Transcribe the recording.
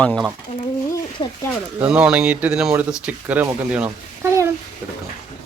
ഉണങ്ങണം. ഉണങ്ങി സെറ്റാവണം. ഇതൊന്ന് ഉണങ്ങിയിട്ട് ഇതിന്റെ മുകളിലത്തെ സ്റ്റിക്കർ നമുക്ക് എന്ത് ചെയ്യണം? കളയണം. എടുക്കണം.